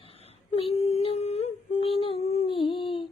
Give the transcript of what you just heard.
മിന്നും മിനുങ്ങി.